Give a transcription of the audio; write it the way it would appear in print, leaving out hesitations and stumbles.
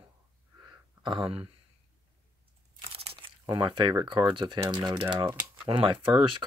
One of my favorite cards of him, no doubt. One of my first